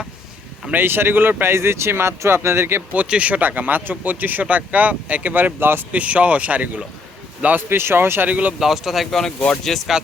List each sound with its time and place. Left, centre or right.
0.7 s speech: right
3.1 s speech: right
3.4 s speech: right
5.9 s speech: right
7.7 s speech: right
8.3 s speech: right
8.5 s speech: centre